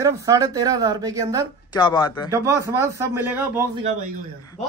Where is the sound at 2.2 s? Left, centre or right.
Centre.